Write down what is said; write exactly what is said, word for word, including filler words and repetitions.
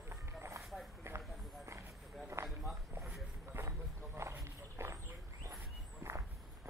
Da war zwei Stunden, war das ganze Reisen. Ich habe meine Maske vergessen. Gerade eben wollte ich noch was von Hotel holen.